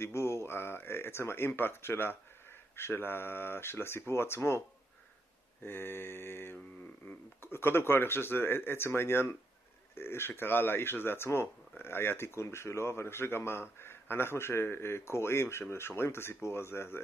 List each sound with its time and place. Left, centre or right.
0.0 s speech: left